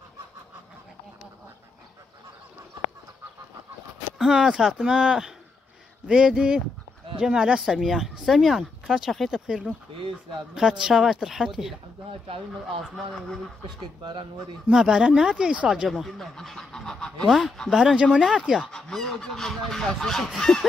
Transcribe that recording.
Ha ez hatime vêdî cemala Semiyan. Semiyan ka çaxê te bixêr lo. Ka tu çawa tu rehetî. Ma baran nehatiye îsal cema. Wa baran cema nehatiye.